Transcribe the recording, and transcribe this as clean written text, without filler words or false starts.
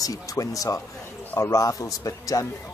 Twins are rivals, but.